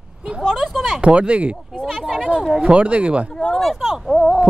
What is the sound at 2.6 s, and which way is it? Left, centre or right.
Speech, right.